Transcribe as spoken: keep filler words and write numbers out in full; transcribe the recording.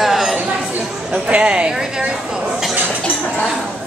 Okay. Very, very full.